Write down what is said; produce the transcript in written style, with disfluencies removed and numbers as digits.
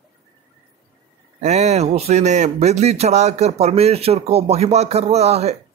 उसी ने बलि चढ़ाकर परमेश्वर को महिमा कर रहा है।